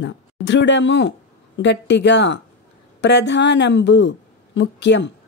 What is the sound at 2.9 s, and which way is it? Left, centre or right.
Speech, left.